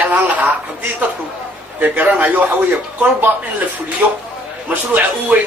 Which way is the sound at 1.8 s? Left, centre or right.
Right.